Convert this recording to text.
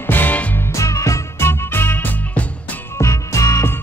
(no speech)